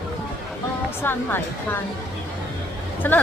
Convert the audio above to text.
哦，上海滩，真的。